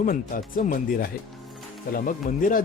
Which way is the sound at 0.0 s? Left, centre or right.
Left.